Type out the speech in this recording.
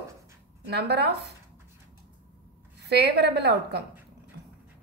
Number of favorable outcome.